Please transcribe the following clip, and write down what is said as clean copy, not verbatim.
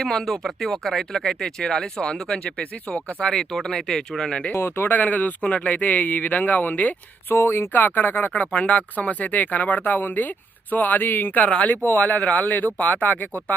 మందు ప్రతి ఒక్క రైతులకైతే చేరాలి. సో అందుకని చెప్పేసి సో ఒక్కసారి తోటనైతే చూడండి. సో తోట కనుక చూసుకున్నట్లయితే ఈ విధంగా ఉంది. సో ఇంకా అక్కడక్కడక్కడ పండాకు సమస్య అయితే కనబడతా ఉంది. సో అది ఇంకా రాలిపోవాలి, అది రాలేదు. పాత ఆకే కొత్త.